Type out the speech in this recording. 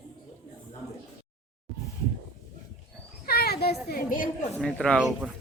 મિત્રો, આ ઉપર.